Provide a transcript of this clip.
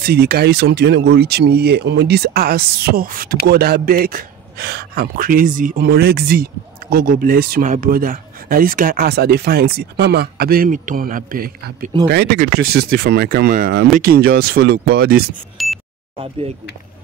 See, they carry something when go reach me here. Omo, this ass soft. God, I beg. I'm crazy. Omo Rexxie, God go bless you, my brother. Now this guy ass I dey find. See, Mama, I beg me turn. I beg, I beg. No. Can you take a 360 for my camera? I'm making just follow all this. I beg.